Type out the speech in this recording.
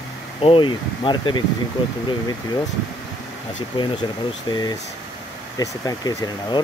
Hoy, martes 25 de octubre de 2022, así pueden observar ustedes este tanque desheredador.